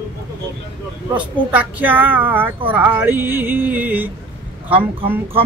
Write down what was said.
ପ୍ରସ୍ଫୁଟାଖ୍ୟା କରାଳି ଖମ୍ ଖମ୍ ଖମ୍।